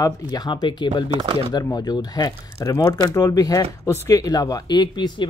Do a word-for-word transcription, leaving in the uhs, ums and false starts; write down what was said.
अब यहाँ पे केबल भी इसके अंदर मौजूद है, रिमोट कंट्रोल भी है। उसके अलावा एक पीस ये।